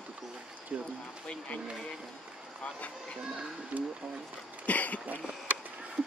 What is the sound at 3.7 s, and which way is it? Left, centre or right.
Speech, right.